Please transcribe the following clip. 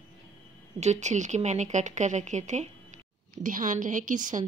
जो छिलके मैंने कट कर रखे थे। ध्यान रहे कि।